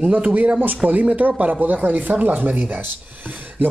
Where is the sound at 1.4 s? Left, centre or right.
Right.